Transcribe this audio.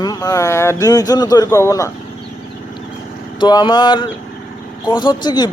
ডিমের জন্য তৈরি করব না। তো আমার কথা হচ্ছে কি,